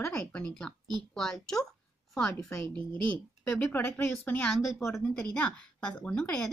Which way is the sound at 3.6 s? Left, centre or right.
Left.